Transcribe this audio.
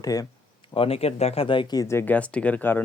অনেকের দেখা যায় কি যে গ্যাস্ট্রিকের কারণে।